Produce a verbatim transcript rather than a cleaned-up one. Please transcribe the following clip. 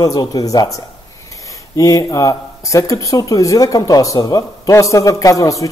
За авторизация. И а, след като се авторизира към този сървър, този сървър казва на.